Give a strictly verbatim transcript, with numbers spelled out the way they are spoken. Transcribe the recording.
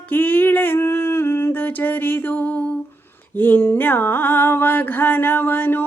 ಕೀಳೆಂದು ಜರಿದು ಇನ್ಯಾವ ಘನವನು.